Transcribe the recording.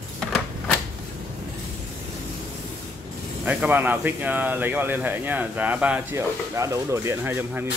Đấy, các bạn nào thích lấy các bạn liên hệ nhá. Giá 3 triệu, đã đấu đổi điện 220.